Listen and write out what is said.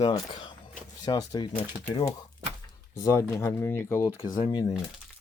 Так, вся стоїть на чотирьох. Задні гальмівні колодки замінені.